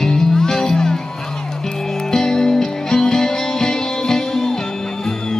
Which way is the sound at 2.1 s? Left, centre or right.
Centre.